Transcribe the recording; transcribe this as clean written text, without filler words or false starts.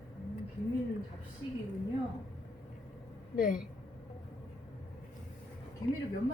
개미는 잡식이군요. 네. 개미를 몇